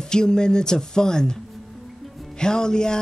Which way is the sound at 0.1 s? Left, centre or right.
Left.